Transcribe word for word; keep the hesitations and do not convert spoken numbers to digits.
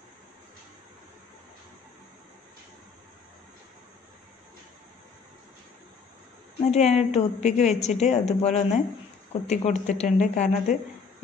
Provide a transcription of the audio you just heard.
എന്നിട്ട് ഞാൻ ടൂത്ത് പിക്ക് വെച്ചിട്ട് അതുപോലെ ഒന്ന് കുത്തി കൊടുത്തിട്ടുണ്ട്. കാരണം അത്.